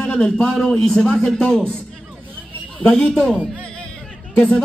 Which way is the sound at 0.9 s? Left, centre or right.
Centre.